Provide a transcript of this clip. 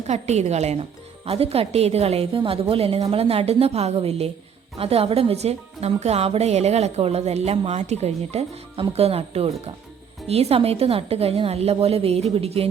Cut ചെയ്ത് കളയണം. അത് കട്ട് ചെയ്ത് കളയുമ്പം അതുപോലെ തന്നെ നമ്മൾ നടുന്ന ഭാഗമില്ലേ, അത് അവിടെ വെച്ച് നമുക്ക് അവിടെ ഇലകളൊക്കെ ഉള്ളതെല്ലാം മാറ്റി കഴിഞ്ഞിട്ട് നമുക്ക് നട്ടു കൊടുക്കാം. ഈ സമയത്ത് നട്ട് കഴിഞ്ഞ് നല്ലപോലെ വേര് പിടിക്കുകയും.